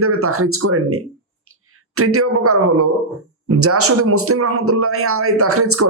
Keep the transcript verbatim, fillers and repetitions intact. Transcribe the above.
কিতাবে তাখরিজ করেননি। তৃতীয় প্রকার হলো যা শুধু মুসলিম রহমতুল্লাহ আলাইহি তাখরিজ।